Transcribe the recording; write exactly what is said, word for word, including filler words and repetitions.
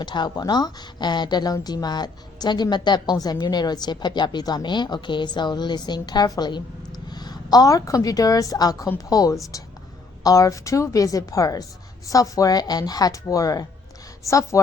မထားဘူးပေါ့နော်အဲတလုံးဒီမှာကြမ်းကင်မသက်ပုံစံမျိုးနဲ့တော့ချက်ဖတ်ပြပေးသွားမယ် Okay so listen carefully. All computers are composed of two basic parts, software and hardware. Software.